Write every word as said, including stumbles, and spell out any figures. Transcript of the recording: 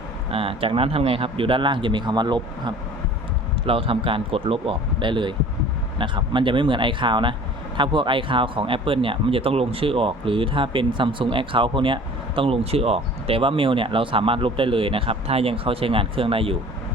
อ่าจากนั้นทำไงครับ อยู่ด้านล่างจะมีคำว่าลบครับ เราทำการกดลบออกได้เลย นะครับ มันจะไม่เหมือน iCloud นะ ถ้าพวก iCloud ของ Apple เนี่ย มันจะต้องลงชื่อออก หรือถ้าเป็น Samsung Account พวกเนี้ยต้องลงชื่อออก แต่ว่าเมลเนี่ยเราสามารถลบได้เลยนะครับ ถ้ายังเข้าใช้งานเครื่องได้อยู่